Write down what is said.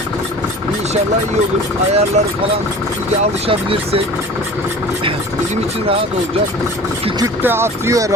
İnşallah iyi olur. Ayarları falan iyice alışabilirsek bizim için rahat olacak. Kükürt de atıyor.